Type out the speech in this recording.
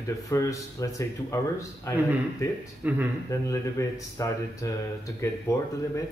The first, let's say, 2 hours, I liked it. Then a little bit started to get bored a little bit.